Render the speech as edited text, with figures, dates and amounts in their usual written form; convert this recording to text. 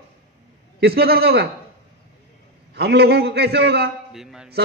किसको दर्द होगा? हम लोगों को कैसे होगा?